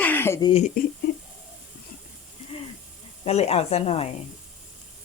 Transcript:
ายดี ก็เลยเอาซะหน่อย